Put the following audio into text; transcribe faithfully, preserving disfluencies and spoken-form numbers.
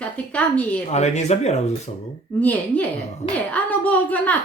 Katykami. Ale nie zabierał ze sobą. Nie, nie, nie, ano bo go na.